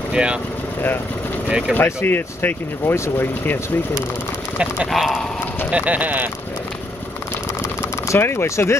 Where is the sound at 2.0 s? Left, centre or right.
Left.